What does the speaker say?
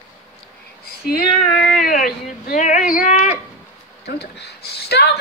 Siri, are you there yet? Don't stop.